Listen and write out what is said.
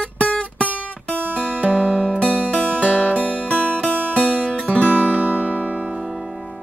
(no speech)